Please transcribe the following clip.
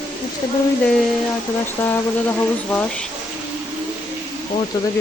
İşte böyle arkadaşlar. Burada da havuz var. Ortada bir